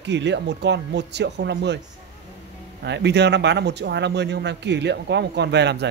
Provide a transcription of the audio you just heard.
Kỷ niệm một con 1.050.000. Đấy, bình thường em đang bán là 1.250.000 nhưng hôm nay kỷ niệm có một con về làm rẻ.